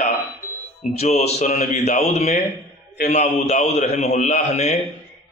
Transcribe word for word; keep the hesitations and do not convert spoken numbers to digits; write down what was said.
जो सुनन अबी दाऊद में इमाम अबू दाऊद रहमहुल्लाह ने।